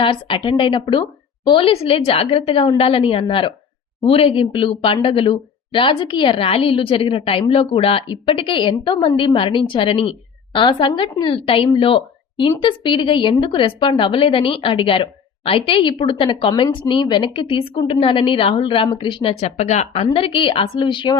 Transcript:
Stars attend అయినప్పుడు పోలీసులే జాగ్రత్తగా ఉండాలని అన్నారు. ఊరేగింపులు, పండగలు, రాజకీయ ర్యాలీలు జరిగిన టైంలో కూడా ఇప్పటికే ఎంతో మంది మరణించారని, ఆ సంఘటనల టైంలో ఇంత స్పీడ్గా ఎందుకు రెస్పాండ్ అవ్వలేదని అడిగారు. అయితే ఇప్పుడు తన కామెంట్స్ ని వెనక్కి తీసుకుంటున్నానని రాహుల్ రామకృష్ణ చెప్పగా అందరికీ అసలు విషయం.